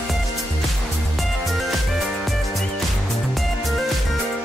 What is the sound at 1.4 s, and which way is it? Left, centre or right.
Music, centre.